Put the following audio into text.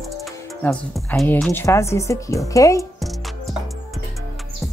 Aí a gente faz isso aqui, ok?